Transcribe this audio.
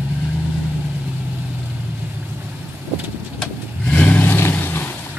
(no speech)